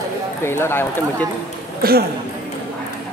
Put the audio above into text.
Kỳ lôi đài 119.